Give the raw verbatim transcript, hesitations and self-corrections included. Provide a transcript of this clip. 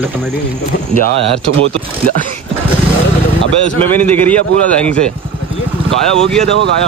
जा यार तो वो तो जा। अबे उसमें भी नहीं दिख रही है पूरा ढंग से, गायब हो गया देखो गायब।